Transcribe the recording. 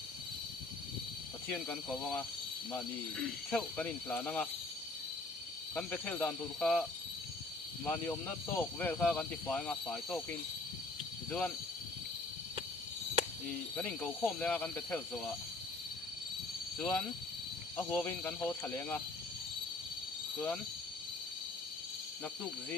Pathian kan ko anga, mahni theuh kan inhlan anga, kan Bethel dan tur kha mahni awmna tawk vel kha kan tifai anga, fai tawkin. Tichuan kan inko khawm leng a, kan Bethel zawhah chuan a huavin kan haw thla leng a, chuan naktuk zing.